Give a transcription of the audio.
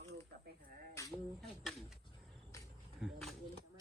ลูกก็ไปหาอยู่ทางคุณ เดี๋ยวมื้ออื่นก็มา